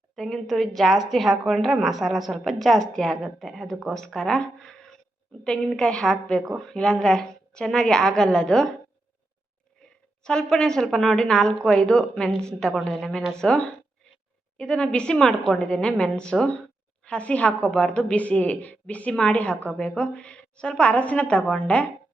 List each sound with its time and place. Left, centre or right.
0.2 s a woman's voice: centre
9.8 s a sound: centre
10.2 s a woman's voice: centre
13.4 s a woman's voice: centre